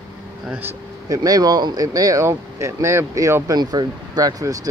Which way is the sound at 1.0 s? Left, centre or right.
Right.